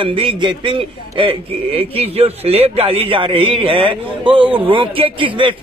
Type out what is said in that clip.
लंबी गैपिंग की जो स्लेब डाली जा रही है वो रोके किस बेस।